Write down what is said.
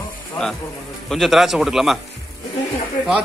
கொஞ்சம் திராட்சை போட்டுக்கலாமா?